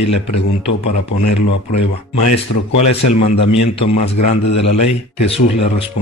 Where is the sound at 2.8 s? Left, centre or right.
Left.